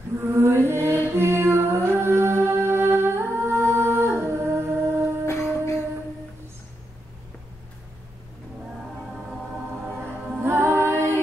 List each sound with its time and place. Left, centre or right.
0.2 s music: right
5.2 s humming: left
10.4 s a capella: right